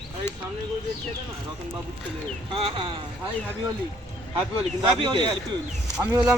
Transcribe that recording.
আর এই সামনের গলি দেখছে এটা না রতন বাবুর ছেলে। হ্যাঁ হ্যাঁ। ভাই, হ্যাপি হোলি। হ্যাপি হোলি। কিন্তু আপনি কে? Happy Holi, happy Holi. আমি হলাম।